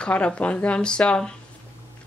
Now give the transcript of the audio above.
Caught up on them. So.